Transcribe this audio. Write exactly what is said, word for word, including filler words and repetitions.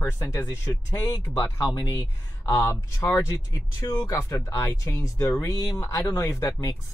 Percentage it should take, but how many um, charge it, it took after I changed the rim. I don't know if that makes